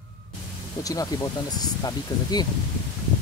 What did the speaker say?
Continuar aqui botando essas tabicas aqui.